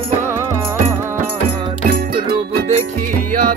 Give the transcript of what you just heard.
তোমার রূপ দেখিয়া।